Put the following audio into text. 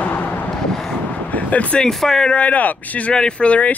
That thing fired right up. She's ready for the race.